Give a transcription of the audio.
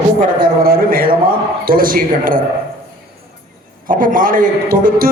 பூக்கடைக்காரர் வராரு, வேகமா துளசியை கட்டுறார். அப்ப மாலையை தொடுத்து.